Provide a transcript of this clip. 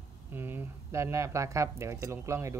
ด้านหน้าพระครับ เดี๋ยวจะลงกล้องให้ดู